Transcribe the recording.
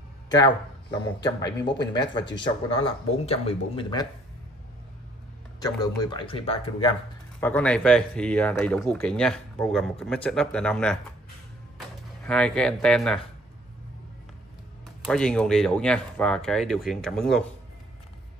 Cao là 171 mm và chiều sâu của nó là 414 mm. Trọng lượng 17,3 kg. Và con này về thì đầy đủ phụ kiện nha, bao gồm một cái mic setup Denon nè, hai cái anten nè, có dây nguồn đầy đủ nha, và cái điều khiển cảm ứng luôn.